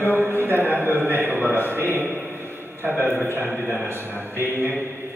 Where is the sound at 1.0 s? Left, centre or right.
Right.